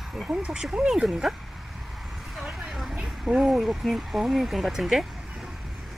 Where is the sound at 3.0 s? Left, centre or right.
Centre.